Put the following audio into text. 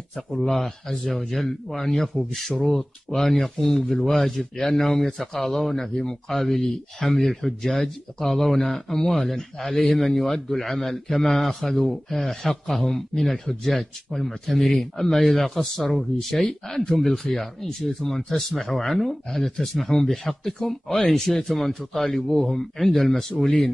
يتقوا الله عز وجل وأن يفوا بالشروط وأن يقوموا بالواجب، لأنهم يتقاضون في مقابل حمل الحجاج يتقاضون أموالا، عليهم أن يؤدوا العمل كما أخذوا حقهم من الحجاج والمعتمرين. أما إذا قصروا في شيء أنتم بالخيار، إن شئتم أن تسمحوا عنهم هذا تسمحون بحقكم، وإن شئتم أن تطالبوهم عند المسؤولين.